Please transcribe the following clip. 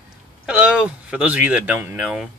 Hello! For those of you that don't know,